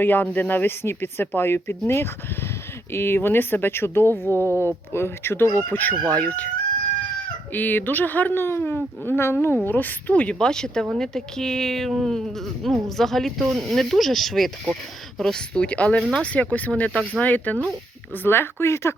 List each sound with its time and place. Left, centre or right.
0.0 s speech: left
2.9 s a woman's voice: left
7.5 s a woman's voice: left